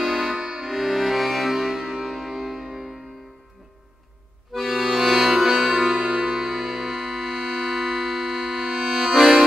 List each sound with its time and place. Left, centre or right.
0.0 s music: centre
0.4 s music: right
0.7 s music: centre
4.5 s accordion: centre
5.1 s music: centre
5.9 s music: right
6.4 s music: centre
7.3 s music: centre
8.5 s music: centre
8.9 s accordion: centre